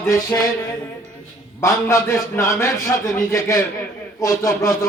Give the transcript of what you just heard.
দেশের বাংলাদেশ নামের সাথে নিজেকে ওতপ্রোত।